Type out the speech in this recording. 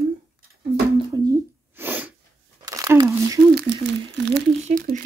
Vendredi. Alors, je vais vérifier que je